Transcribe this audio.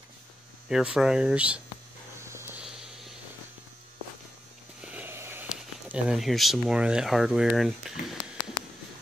Air fryers. And then here's some more of that hardware and